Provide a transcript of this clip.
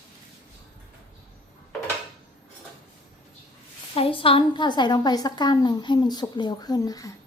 ใช้ช้อนค่ะใส่ลงไปสักก้านหนึ่งให้มันสุกเร็วขึ้นนะคะ